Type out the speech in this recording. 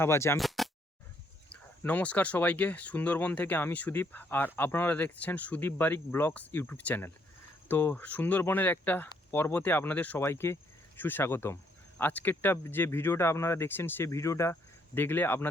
আছে। আমি নমস্কার সবাইকে, সুন্দরবন থেকে আমি সুদীপ, আর আপনারা দেখছেন Sudip Barik blogs YouTube channel. তো সুন্দরবনের একটা পর্বতে আপনাদের সবাইকে সুস্বাগতম। আজকেরটা যে ভিডিওটা আপনারা দেখছেন, সে ভিডিওটা দেখলে আপনাদের।